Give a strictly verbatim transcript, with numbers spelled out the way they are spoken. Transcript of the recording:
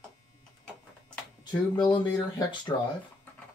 Two millimeter hex drive.